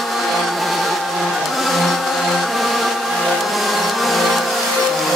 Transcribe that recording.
(no speech)